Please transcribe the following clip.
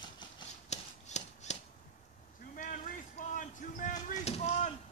Two-man respawn, two-man respawn.